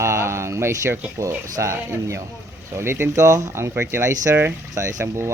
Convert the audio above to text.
Ang mai-share ko po sa inyo. So ulitin ko, ang fertilizer sa isang buwan.